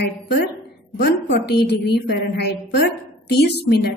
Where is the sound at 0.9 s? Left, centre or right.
Left.